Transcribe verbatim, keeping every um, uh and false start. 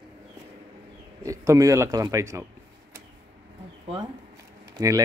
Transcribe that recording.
తొమ్మిది వేల లెక్క సంపాదించినావు. అబ్బా. నేను.